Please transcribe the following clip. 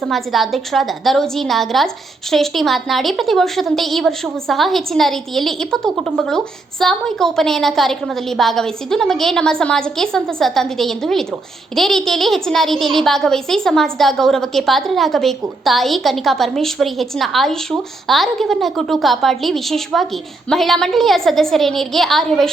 ಸಮಾಜದ ಅಧ್ಯಕ್ಷರಾದ ದರೋಜಿ ನಾಗರಾಜ್ ಶ್ರೇಷ್ಠಿ ಮಾತನಾಡಿ, ಪ್ರತಿ ವರ್ಷದಂತೆ ಈ ವರ್ಷವೂ ಸಹ ಹೆಚ್ಚಿನ ರೀತಿಯಲ್ಲಿ 20 ಕುಟುಂಬಗಳು ಸಾಮೂಹಿಕ ಉಪನಯನ ಕಾರ್ಯಕ್ರಮದಲ್ಲಿ ಭಾಗವಹಿಸಿದ್ದು ನಮಗೆ, ನಮ್ಮ ಸಮಾಜಕ್ಕೆ ಸಂತಸ ತಂದಿದೆ ಎಂದು ಹೇಳಿದರು. ಇದೇ ರೀತಿಯಲ್ಲಿ ಹೆಚ್ಚಿನ ರೀತಿಯಲ್ಲಿ ಭಾಗವಹಿಸಿ ಸಮಾಜದ ಗೌರವಕ್ಕೆ ಪಾತ್ರರಾಗಬೇಕು. ತಾಯಿ ಕನ್ನಿಕಾ ಪರಮೇಶ್ವರಿ ಹೆಚ್ಚಿನ ಆಯುಷು, ಆರೋಗ್ಯವನ್ನು ಕೊಟ್ಟು ಕಾಪಾಡಲಿ. ವಿಶೇಷವಾಗಿ ಮಹಿಳಾ ಮಂಡಳಿಯ ಸದಸ್ಯರೇನಿಗೆ ಆರ್ಯವೈಶ್ಯ.